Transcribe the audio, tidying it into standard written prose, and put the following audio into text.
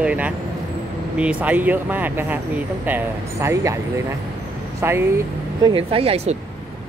เลยนะ มีไซส์เยอะมากนะฮะ มีตั้งแต่ไซส์ใหญ่เลยนะ ไซส์เคยเห็นไซส์ใหญ่สุด